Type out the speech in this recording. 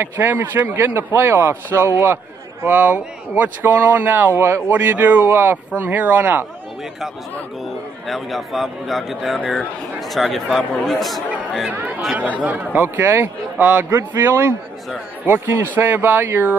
Championship and getting the playoffs. So, what's going on now? What do you do from here on out? Well, we accomplished one goal. Now we got five. We got to get down there to try to get 5 more weeks and keep on going. Okay. Good feeling? Yes, sir. What can you say about your